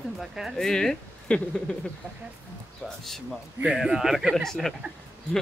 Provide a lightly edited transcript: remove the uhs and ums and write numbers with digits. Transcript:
Bakarsın. Ee? Bakarsın. Başıma bela arkadaşlar.